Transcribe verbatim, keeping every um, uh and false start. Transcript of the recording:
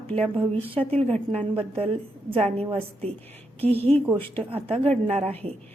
आपल्या भविष्यातील घटनांबद्दल जाणीव असते की ही गोष्ट आता घडणार आहे.